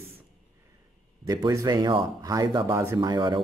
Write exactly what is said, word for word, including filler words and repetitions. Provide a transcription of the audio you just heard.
Depois vem, ó, raio da base maior ao